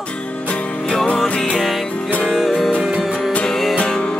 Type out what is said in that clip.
You're the anchor in